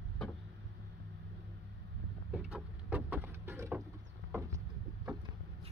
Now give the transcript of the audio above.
(no speech)